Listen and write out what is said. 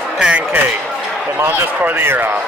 Pancake. But Mom just tore the ear off.